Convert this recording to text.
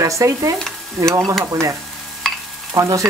El aceite y lo vamos a poner. Cuando se